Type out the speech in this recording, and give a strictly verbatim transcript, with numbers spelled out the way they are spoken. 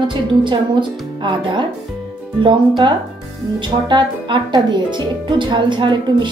হচ্ছে দু চামচ আদা, লঙ্কা ছটা আটটা দিয়েছি, একটু ঝাল ঝাল একটু মিষ্টি।